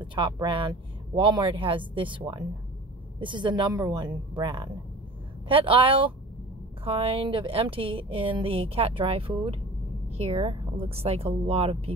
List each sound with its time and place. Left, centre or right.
0.0 s a woman's voice: centre